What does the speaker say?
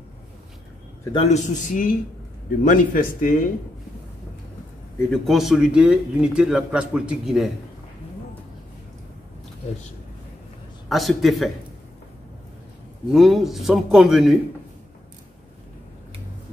C'est dans le souci de manifester et de consolider l'unité de la classe politique guinéenne. À cet effet, nous sommes convenus.